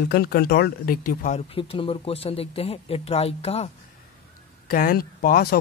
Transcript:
Controlled rectifier. Fifth number question देखते हैं, a triac can pass.